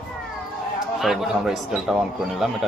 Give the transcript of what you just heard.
সর্বপ্রথম আমরা স্কেলটা অন করে নিলাম। এটা।